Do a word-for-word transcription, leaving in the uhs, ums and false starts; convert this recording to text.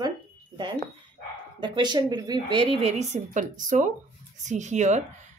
Then the question will be very very simple. So see here.